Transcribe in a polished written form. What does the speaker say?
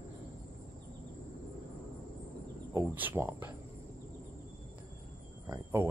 Old Swamp. All right. Oh,